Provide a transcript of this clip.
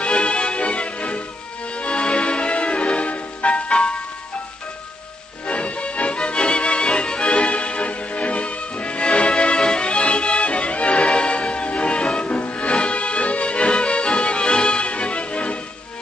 (no speech)